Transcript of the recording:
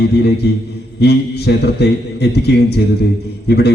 രീതിയിലേക്ക് ഈ ക്ഷേത്രത്തെ എത്തിക്കുകയും ചെയ്തത് ഇവിടെ.